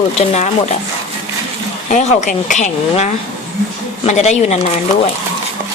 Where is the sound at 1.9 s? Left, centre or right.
Left.